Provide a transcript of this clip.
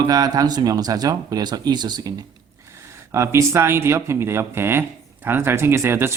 가 단수 명사죠. 그래서 is 쓰겠네. Beside 옆에입니다. 옆에. 단어 잘 챙기세요. The